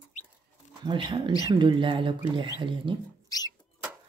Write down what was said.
الحمد لله على كل حال يعني.